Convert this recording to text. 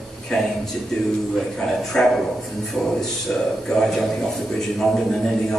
Came to do a kind of travelogue for this guy jumping off the bridge in London and ending up.